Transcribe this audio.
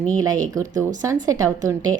ఇలా ఎగురుతూ సన్సెట్ అవుతుంటే.